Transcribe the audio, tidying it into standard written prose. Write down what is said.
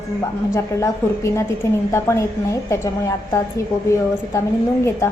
म्हणजे आपल्याला खुरपीना तिथे निंदता पण येत नाही, त्याच्यामुळे आत्ताच ही कोबी व्यवस्थित आम्ही निंदून घेत.